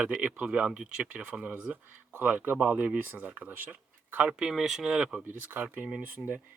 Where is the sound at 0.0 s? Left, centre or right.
Centre.